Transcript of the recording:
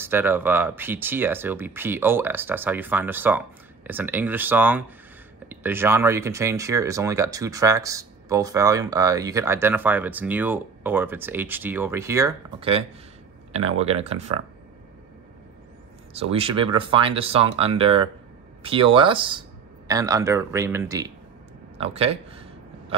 Instead of PTS, it'll be POS. That's how you find the song. It's an English song. The genre you can change here is only got two tracks, both volume. You can identify if it's new or if it's HD over here, okay? And then we're gonna confirm. So we should be able to find the song under POS and under Raymond D, okay?